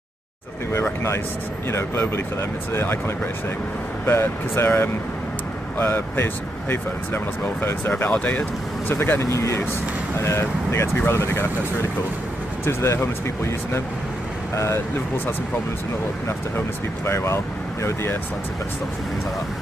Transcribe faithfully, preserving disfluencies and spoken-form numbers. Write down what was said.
I think we're recognised, you know, globally for them. It's an iconic British thing, but because they're um, uh, pay, pay phones and everyone has mobile phones, they're a bit outdated. So if they're getting a new use and uh, they get to be relevant again, I think that's really cool. In terms of the homeless people using them, uh, Liverpool's had some problems with not looking after homeless people very well, you know, with the uh, slanted bus stops and things like that.